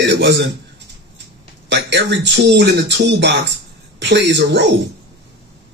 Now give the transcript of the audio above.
It wasn't like every tool in the toolbox plays a role.